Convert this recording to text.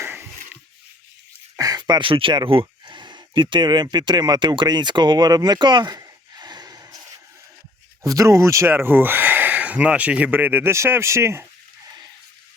В першу чергу підтримати українського виробника. В другу чергу наші гібриди дешевші.